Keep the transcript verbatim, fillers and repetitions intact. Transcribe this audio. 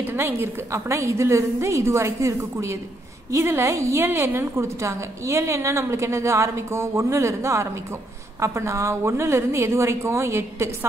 எட்டுனா இங்கே இருக்குது. அப்படின்னா இதிலிருந்து இது வரைக்கும் இருக்கக்கூடியது. இதில் இயல் என்னன்னு கொடுத்துட்டாங்க. இயல் என்ன நம்மளுக்கு என்னது ஆரம்பிக்கும்? ஒன்றுலேருந்து ஆரம்பிக்கும். அப்போனா ஒன்றுலேருந்து எது வரைக்கும்? எட்டு.